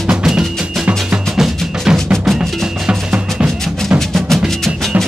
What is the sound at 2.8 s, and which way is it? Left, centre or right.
Music, right.